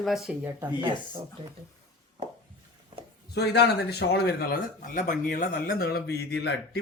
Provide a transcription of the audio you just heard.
Wash ചെയ്യാട്ടോ. Soft ആയിട്ട്. So ഇതാണ് ഇതിന്റെ ഷോൾ വരുന്നുള്ളത്. നല്ല ഭംഗിയുള്ള, നല്ല നീളം വീതിയുള്ള.